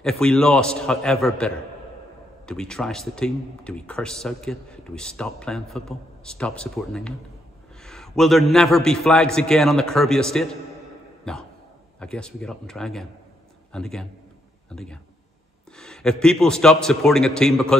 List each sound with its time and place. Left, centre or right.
0.0 s a man's voice: centre